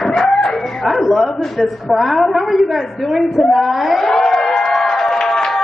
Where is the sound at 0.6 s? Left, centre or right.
Centre.